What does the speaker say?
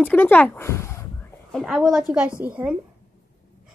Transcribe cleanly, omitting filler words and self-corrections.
It's gonna dry. And I will let you guys see him.